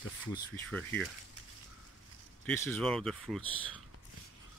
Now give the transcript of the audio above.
The fruits which were here. This is one of the fruits.